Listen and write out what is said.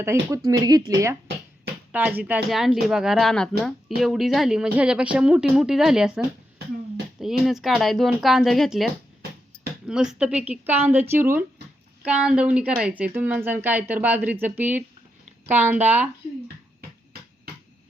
आता ही कोथमीर घेतली या, ताजी ताजी आणली बघा रानातनं. एवढी झाली, म्हणजे ह्याच्यापेक्षा मोठी मोठी झाली असं. तर हिनच काढाय दोन कांदा घेतल्यात मस्तपैकी. कांदा चिरून कांदवणी करायचंय. तुम्ही म्हणसान काय तर बाजरीचं पीठ, कांदा.